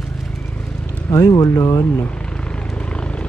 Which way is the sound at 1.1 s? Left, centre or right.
Left.